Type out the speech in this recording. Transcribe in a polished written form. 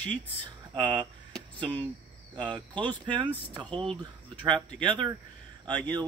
Sheets, some clothespins to hold the trap together. You